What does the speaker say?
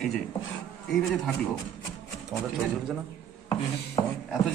এই যে এইটা যে থাকলো, তোমাদের চোখ জ্বলছে না? এত।